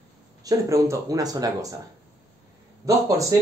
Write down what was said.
Yo les pregunto una sola cosa. 2 por 0.